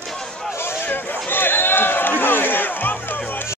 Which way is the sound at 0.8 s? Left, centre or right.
Left.